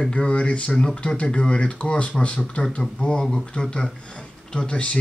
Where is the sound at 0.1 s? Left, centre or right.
Left.